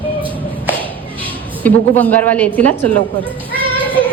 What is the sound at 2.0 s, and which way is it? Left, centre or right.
Speech, centre.